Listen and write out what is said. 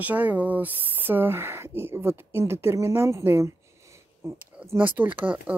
Сажаю с вот индетерминантные, настолько